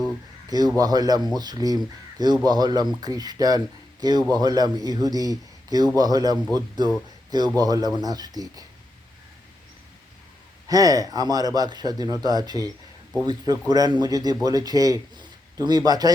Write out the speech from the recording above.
কেউ বা হলাম মুসলিম, কেউ বা হলাম খ্রিস্টান, কেউ বা হলাম ইহুদি, কেউ বা হলাম বৌদ্ধ, কেউ বা হলাম নাস্তিক। হ্যাঁ, আমার বাক স্বাধীনতা আছে। পবিত্র কোরআন মজিদে বলেছে, তুমি বাছাই।